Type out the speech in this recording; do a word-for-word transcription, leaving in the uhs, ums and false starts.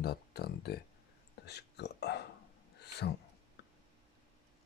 だったんで、確かさん。